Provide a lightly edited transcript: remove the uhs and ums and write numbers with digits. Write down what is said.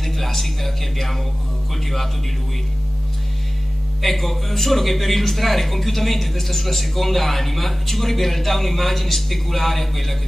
Classica che abbiamo coltivato di lui. Ecco, solo che per illustrare compiutamente questa sua seconda anima ci vorrebbe in realtà un'immagine speculare a quella che